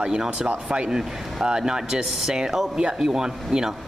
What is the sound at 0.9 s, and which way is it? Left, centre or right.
Speech, centre.